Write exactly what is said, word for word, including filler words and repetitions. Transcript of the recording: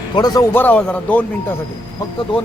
थोडंसं उभं राहा जरा दोन मिनिटासाठी, फक्त दोन.